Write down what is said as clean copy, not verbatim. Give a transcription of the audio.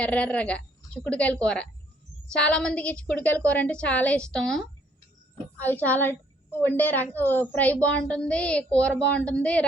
ఎర్రెర్రగా చిక్కుడుకాయల కూర. చాలామందికి చిక్కుడుకాయల కూర అంటే చాలా ఇష్టం. అవి చాలా వండే ఫ్రై బాగుంటుంది, కూర బాగుంటుంది.